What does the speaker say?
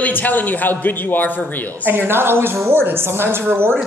Telling you how good you are for reals. And you're not always rewarded. Sometimes you're rewarded.